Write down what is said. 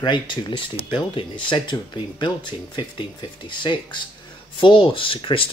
Grade 2 listed building is said to have been built in 1556 for Sir